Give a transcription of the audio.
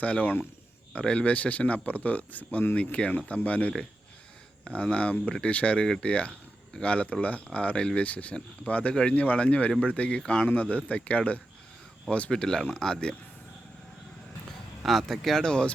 സ്ഥലമാണ്. Railway station അപ്പുറത്ത് വന്ന് നിൽക്കുകയാണ്. തമ്പാനൂർ ബ്രിട്ടീഷുകാർ കെട്ടിയ കാലത്തുള്ള ആ റെയിൽവേ സ്റ്റേഷൻ. അപ്പോൾ അത് കഴിഞ്ഞ് വളഞ്ഞ് വരുമ്പോഴത്തേക്ക് കാണുന്നത് തൈക്കാട് ഹോസ്പിറ്റലാണ് ആദ്യം. തൈക്കാട്.